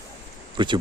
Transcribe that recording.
Проти.